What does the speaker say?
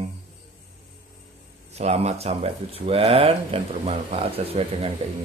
Selamat sampai tujuan dan bermanfaat sesuai dengan keinginan.